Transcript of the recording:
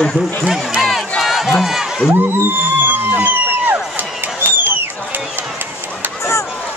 13, Matt Newton.